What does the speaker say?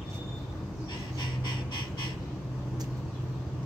(no speech)